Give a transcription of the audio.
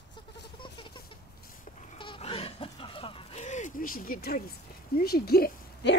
You should get Tuggies. You should get it. There.